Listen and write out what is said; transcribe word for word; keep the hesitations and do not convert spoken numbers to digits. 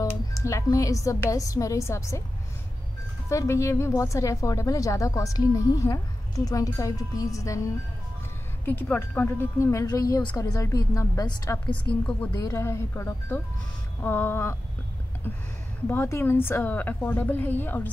Lakme is the best मेरे हिसाब से। फिर भी ये भी बहुत सारे अफोर्डेबल है, ज़्यादा कॉस्टली नहीं है, two twenty five rupees. Then क्योंकि प्रोडक्ट क्वान्टिटी इतनी मिल रही है, उसका रिज़ल्ट भी इतना बेस्ट आपकी स्किन को वो दे रहा है प्रोडक्ट, तो और बहुत ही मीन्स अफोर्डेबल है ये और।